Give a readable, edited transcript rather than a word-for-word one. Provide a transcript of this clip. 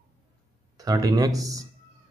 13x।